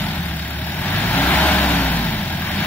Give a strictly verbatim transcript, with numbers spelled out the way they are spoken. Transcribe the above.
(no speech)